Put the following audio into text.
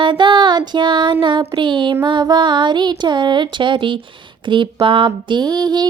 ध्यान प्रेम वारि चर्चरि कृपाब्धिः।